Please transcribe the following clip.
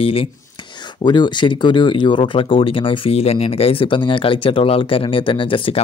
Feel ഒരു ശരിക്കും ഒരു യൂറോ ട്രക്ക് ഓടിക്കുന്ന ഒരു ഫീൽ തന്നെയാണ് ഗൈസ്. ഇപ്പം നിങ്ങൾ കളിച്ചിട്ടുള്ള ആൾക്കാരുണ്ടെങ്കിൽ തന്നെ ജസ്റ്റ്.